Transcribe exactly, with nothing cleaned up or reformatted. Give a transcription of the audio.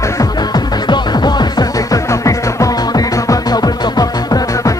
Stop one second, just a piece of party. From back with the fuck.